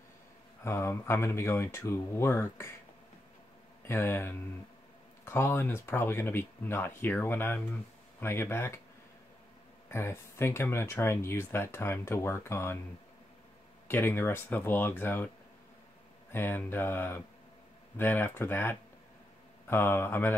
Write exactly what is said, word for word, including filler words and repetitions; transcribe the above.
Um, I'm gonna be going to work, and Colin is probably gonna be not here when I'm when I get back. And I think I'm gonna try and use that time to work on getting the rest of the vlogs out. And uh, then after that, uh, I'm gonna